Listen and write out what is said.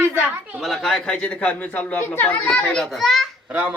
तुम्हाला काय खायचे ते खा, मी चाललो आपलं पार्टी खायला आता. राम.